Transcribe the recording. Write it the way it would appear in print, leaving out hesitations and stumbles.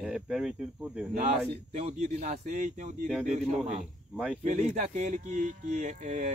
É permitido por Deus, né? Nasce, tem o dia de nascer e tem o dia de Deus chamar. Morrer. Mas feliz daquele que